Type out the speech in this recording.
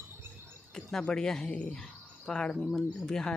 कितना बढ़िया है ये पहाड़ में विहार।